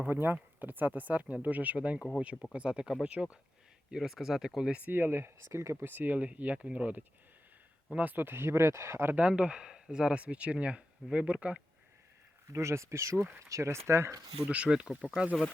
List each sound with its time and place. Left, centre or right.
0.0 s speech: right; by 3.2 s centre
3.9 s speech: centre
4.9 s speech: right
5.5 s speech: right
5.8 s speech: right
9.1 s speech: right
12.5 s speech: right
14.5 s speech: centre